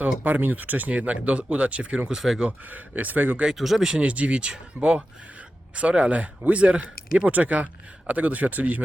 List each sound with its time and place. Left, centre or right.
0.0 s speech: right
2.1 s speech: centre
2.6 s speech: right
3.5 s speech: centre
4.0 s speech: right